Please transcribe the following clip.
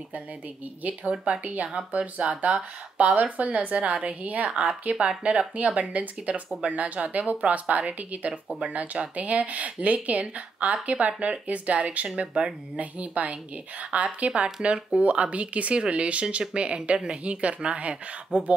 निकलने देगी। ये थर्ड पार्टी यहाँ पर ज़्यादा पावरफुल नज़र आ रही है। आपके पार्टनर अपनी अबंडेंस की तरफ को बढ़ना चाहते हैं, वो प्रॉस्पेरिटी की तरफ को बढ़ना चाहते हैं, लेकिन आपके पार्टनर इस डायरेक्शन में बढ़ नहीं पाएंगे। आपके पार्टनर को अभी किसी रिलेशनशिप में एंटर नहीं करना है, वो।